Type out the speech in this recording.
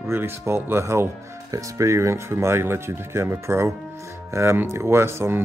Really spoilt the whole experience with my Legend Gamer Pro. It works on